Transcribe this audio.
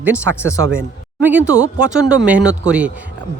একদিন সাকসেস হবেন। আমি কিন্তু প্রচণ্ড মেহনত করি।